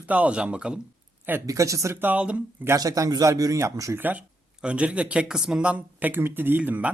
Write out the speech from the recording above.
Daha alacağım bakalım. Evet, birkaç ısırık daha aldım. Gerçekten güzel bir ürün yapmış Ülker. Öncelikle kek kısmından pek ümitli değildim ben.